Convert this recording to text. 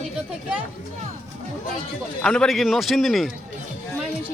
আপনার বাড়ি কি নরসিংদী?